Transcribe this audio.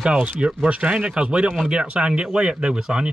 Because we're stranded because we don't want to get outside and get wet, do we, Sonya?